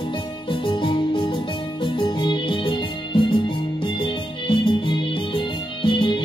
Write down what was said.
(no speech)